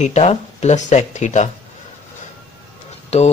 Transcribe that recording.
Theta plus sec theta. तो।